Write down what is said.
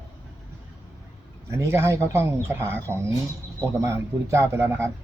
อันนี้ก็ให้เขาท่องคาถาขององค์สัมมาสัมพุทธเจ้าไปแล้วนะครับ